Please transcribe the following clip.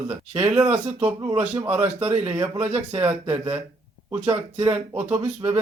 Şehirler arası toplu ulaşım araçları ile yapılacak seyahatlerde uçak, tren, otobüs ve